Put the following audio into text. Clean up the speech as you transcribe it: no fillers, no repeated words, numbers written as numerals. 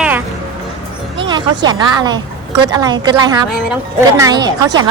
นี่ไงเขาเขียนว่าอะไร Good อะไร Good อะไรครับ ไม่ต้อง Good night เขาเขียนว่า